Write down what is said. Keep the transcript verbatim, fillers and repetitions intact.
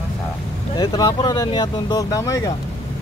Masalah. Dari terlapor ada niat untuk damai gak?